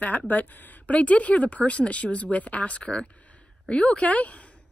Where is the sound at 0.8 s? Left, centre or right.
Left.